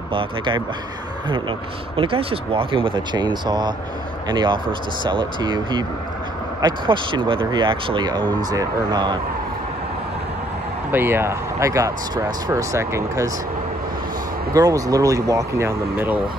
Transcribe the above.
Buck. That guy, I don't know. When a guy's just walking with a chainsaw and he offers to sell it to you, I question whether he actually owns it or not. But yeah, I got stressed for a second because the girl was literally walking down the middle.